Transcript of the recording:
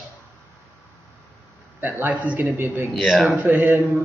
That life is going to be a big swim for him.